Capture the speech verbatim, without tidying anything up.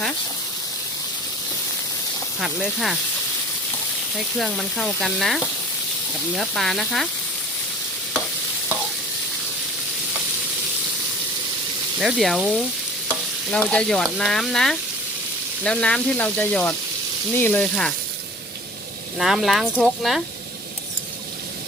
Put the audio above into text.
ผัดเลยค่ะ ให้เครื่องมันเข้ากันนะ กับเนื้อปลานะคะ แล้วเดี๋ยวเราจะหยอดน้ำนะ แล้วน้ำที่เราจะหยอดนี่เลยค่ะ น้ำล้างครกนะ